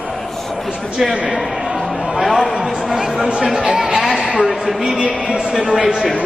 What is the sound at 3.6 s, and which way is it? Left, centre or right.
Speech, centre.